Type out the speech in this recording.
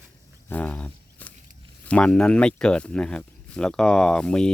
มันนั้นไม่เกิดนะครับ แล้วก็มี